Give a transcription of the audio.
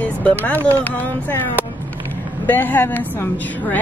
But my little hometown been having some